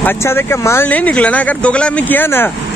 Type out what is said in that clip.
अच्छा देख के माल नहीं निकला ना, अगर दोगला में किया ना।